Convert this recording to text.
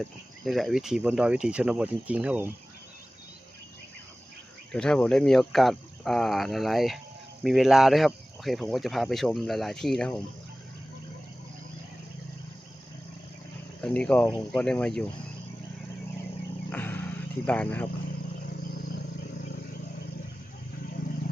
นี่แหละวิถีบนดอยวิถีชนบทจริงๆครับผม เดี๋ยวถ้าผมได้มีโอกาส หลายๆมีเวลาด้วยครับโอเคผมก็จะพาไปชมหลาย ๆ ที่นะครับผม ตอนนี้ก็ผมก็ได้มาอยู่ ที่บ้านนะครับ